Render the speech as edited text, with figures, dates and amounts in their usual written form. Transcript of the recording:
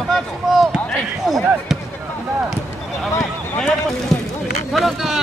Máximo.